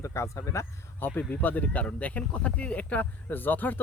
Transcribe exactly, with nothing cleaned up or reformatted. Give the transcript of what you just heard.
কাজ হবে না, হবে বিপদের কারণ। দেখেন কথাটির একটা যথার্থ।